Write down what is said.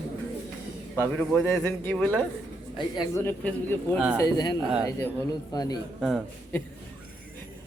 ভাবির বোঝাইছেন কি বলে? এই একজনের ফেসবুকে পোস্ট দিছে, এই দেখেন না, এই যে হলুদ পানি। হ্যাঁ।